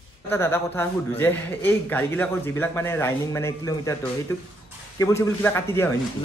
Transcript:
এটা দাদা কথা সুধো যে এই গাড়ীবিলাকৰ যিবিলাক মানে ৰানিং মানে কিলোমিটাৰটো, সেইটো কেবুল চেবুল কিবা কাটি দিয়া হয় নেকি?